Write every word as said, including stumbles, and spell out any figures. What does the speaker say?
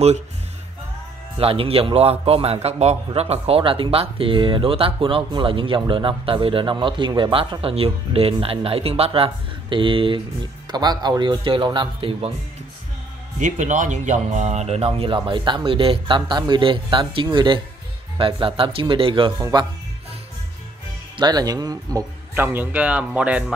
Là những dòng loa có màng carbon rất là khó ra tiếng bass, thì đối tác của nó cũng là những dòng Denon, tại vì Denon nó thiên về bass rất là nhiều để nảy nảy tiếng bass ra. Thì các bác audio chơi lâu năm thì vẫn ghép với nó những dòng Denon như là bảy tám mươi D, tám tám mươi D, tám chín mươi D hoặc là tám chín mươi D G vân vân. Đấy là những một trong những cái model mà.